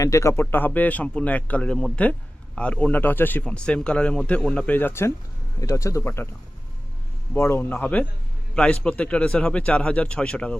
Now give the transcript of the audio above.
প্যান্টের কাপড়টা হবে সম্পূর্ণ এক কালারের মধ্যে, আর ওড়নাটা হচ্ছে শিফন, সেম কালারের মধ্যে ওড়না পেয়ে যাচ্ছেন। এটা হচ্ছে দোপাট্টাটা, বড় ওড়না হবে। প্রাইস প্রত্যেকটা ড্রেসের হবে 4600 টাকা।